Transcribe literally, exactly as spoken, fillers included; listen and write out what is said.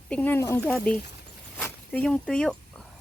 Tingnan mo ang gabi. Tuyong tuyo.